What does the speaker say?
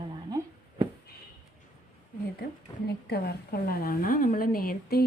ഇത് നെക്ക് വർക്കുള്ളതാണ്. നമ്മൾ നേരത്തെ.